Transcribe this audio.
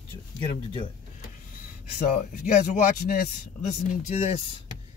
Get them to do it. So if you guys are watching this, listening to this,